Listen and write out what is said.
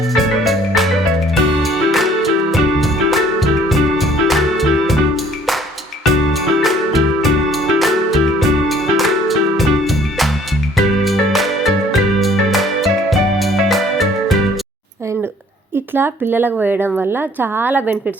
And ఇట్లా పిల్లలకు వేయడం వల్ల చాలా బెనిఫిట్స్.